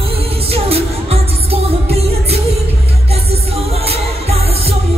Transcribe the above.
I just wanna be a team. That's just who I am. Gotta show you.